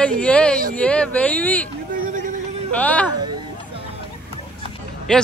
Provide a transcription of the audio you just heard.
ये बेबी। हाँ। ये।